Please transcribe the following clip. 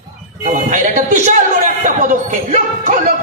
আমার ভাইয়ের একটা বিশাল বড় একটা পদক্ষেপ, লক্ষ লক্ষ।